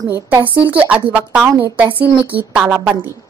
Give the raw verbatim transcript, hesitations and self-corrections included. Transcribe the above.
में तहसील के अधिवक्ताओं ने तहसील में की तालाबंदी।